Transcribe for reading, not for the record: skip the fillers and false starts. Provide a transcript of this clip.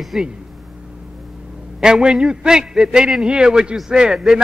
See you. And when you think that they didn't hear what you said, they're